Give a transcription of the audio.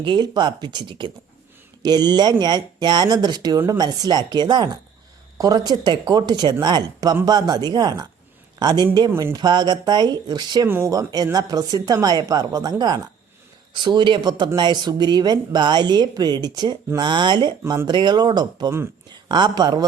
ലങ്കയിൽ പാർപ്പിച്ചിരിക്കുന്നു. എല്ലാം ഞാൻ ജ്ഞാനദൃഷ്ടി കൊണ്ട് മനസ്സിലാക്കിയതാണ്. കുറച്ച് തെക്കോട്ട് ചെന്നാൽ പമ്പാ നദി കാണാം. അതിന്റെ മുൻഭാഗത്തായി ഋഷ്യമൂകം എന്ന പ്രസിദ്ധമായ പർവ്വതം കാണാം. സൂര്യപുത്രനായ സുഗ്രീവൻ ബാലിയെ പേടിച്ച് 4 മന്ത്രികളോടൊപ്പം ആ